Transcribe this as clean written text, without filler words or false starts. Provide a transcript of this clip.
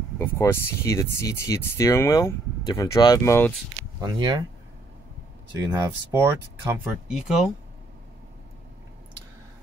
Of course, heated seats, heated steering wheel, different drive modes on here. So you can have sport, comfort, eco.